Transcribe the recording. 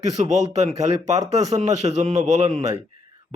কিছু বলতেন, খালি পারতেছেন না সেজন্য বলেন নাই।